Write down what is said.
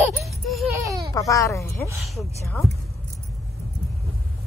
पापा आ रहे हैं, रुक जाओ।